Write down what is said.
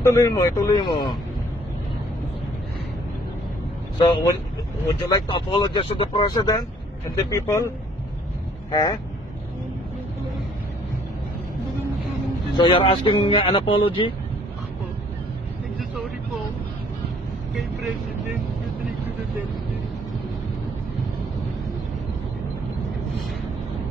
Tuloy mo, ituloy mo. So, would you like to apologize to the president and the people? Huh? So, you're asking an apology? Opo. Nagsasorry po ako kay President Rodrigo Duterte.